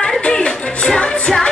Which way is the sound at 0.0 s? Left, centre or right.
Left.